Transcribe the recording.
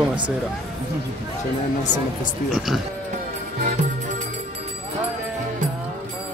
Buonasera. Cioè, non sono festivo.